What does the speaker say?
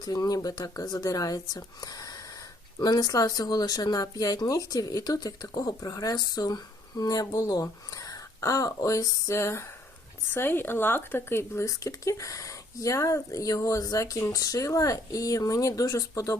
Він ніби так задирається. Нанесла всього лише на 5 нігтів, і тут як такого прогресу не було. А ось цей лак такий блискітки, я його закінчила, і мені дуже сподобалося.